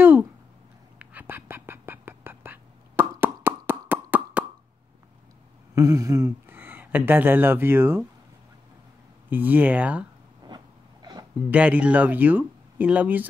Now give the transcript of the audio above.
You. Dada love you. Yeah. Daddy love you. He love you.